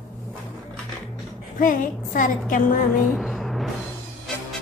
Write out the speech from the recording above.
وهيك صارت كمامة.